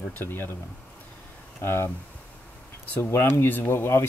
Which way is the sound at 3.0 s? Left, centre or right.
Left.